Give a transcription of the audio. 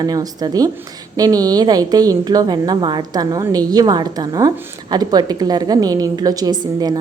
వస్తుంది. నేను ఏదైతే ఇంట్లో వెన్న వాడతానో, నెయ్యి వాడతానో అది పర్టికులర్గా నేను ఇంట్లో చేసిందేనా.